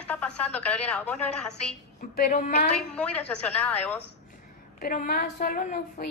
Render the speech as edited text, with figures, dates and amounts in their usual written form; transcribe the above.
Está pasando, Carolina? Vos no eras así. Pero ma, Estoy muy decepcionada de vos. Pero ma, solo no fui.